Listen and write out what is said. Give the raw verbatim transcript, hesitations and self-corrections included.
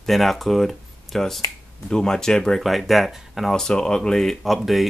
Then I could just do my jailbreak like that, and also update, update.